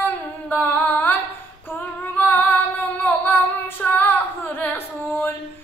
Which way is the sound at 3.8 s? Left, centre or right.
Left.